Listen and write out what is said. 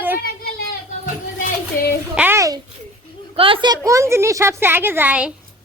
এই কসে কোন জিনিস সবচেয়ে আগে যায়?